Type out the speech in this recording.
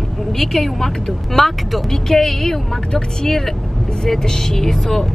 BK وماكدو. ماكدو. BK وماكدو كثير زيت الشيء، so.